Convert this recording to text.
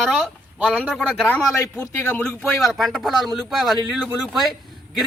వాళ్ళందరూ కూడా గ్రామాలు అవి పూర్తిగా మునిగిపోయి, వాళ్ళ పంట పొలాలు మునిగిపోయి, వాళ్ళ ఇల్లు మునిగిపోయి.